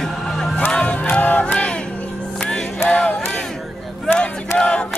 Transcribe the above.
R-E-C-L-E. Let's go.